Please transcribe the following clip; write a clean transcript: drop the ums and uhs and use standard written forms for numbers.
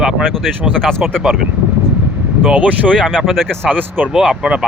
আপনারা কিন্তু এই সমস্ত কাজ করতে পারবেন। তো অবশ্যই আমি আপনাদেরকে সাজেস্ট করব, আপনারা।